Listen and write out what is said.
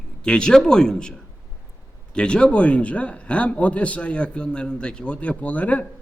Gece boyunca hem Odessa yakınlarındaki o depoları.